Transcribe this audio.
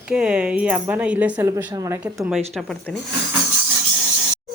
ಈ ಹಬ್ಬನ ಇಲ್ಲೇ ಸೆಲೆಬ್ರೇಷನ್ ಮಾಡೋಕ್ಕೆ ತುಂಬ ಇಷ್ಟಪಡ್ತೀನಿ.